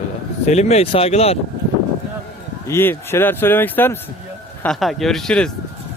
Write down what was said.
Selim Bey, saygılar. İyi bir şeyler söylemek ister misin? Görüşürüz.